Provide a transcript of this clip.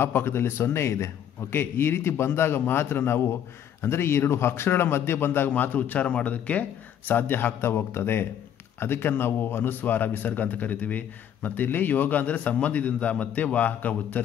ಪಕ್ಕದಲ್ಲಿ 0 ಇದೆ. ಓಕೆ, ಈ ರೀತಿ ಬಂದಾಗ ಮಾತ್ರ ನಾವು, ಅಂದರೆ ಈ ಎರಡು ಅಕ್ಷರಗಳ ಮಧ್ಯೆ ಬಂದಾಗ ಮಾತ್ರ ಉಚ್ಚಾರ ಮಾಡೋದಕ್ಕೆ ಸಾಧ್ಯ ಆಗ್ತಾ ಹೋಗ್ತದೆ. ಅದಕ್ಕೆ ನಾವು ಅನುಸ್ವಾರ ವಿಸರ್ಗ ಅಂತ ಕರಿತೀವಿ. ಮತ್ತು ಇಲ್ಲಿ ಯೋಗ ಅಂದರೆ ಸಂಬಂಧದಿಂದ ಮತ್ತು ವಾಹಕ.